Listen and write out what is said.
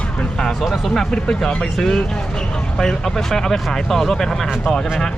เป็นป่าสดแล้วส่วนมากเปิ้นจะเอาไปซื้อ ไปเอาไปขายต่อหรือว่าไปทำอาหารต่อใช่ไหมฮะ